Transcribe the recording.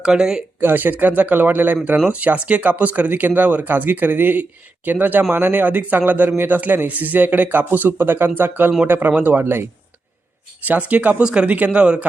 कडे शेतकऱ्यांचा कल वाढलेला आहे मित्रांनो. शासकीय कापूस खरेदी केंद्रावर खाजगी खरेदी केंद्राच्या मानाने अधिक चांगला दर मिळत असल्याने CCIकडे कापूस उत्पादकांचा कल मोठ्या प्रमाणात वाढला आहे. शासकीय कापूस खरेदी केंद्रावर.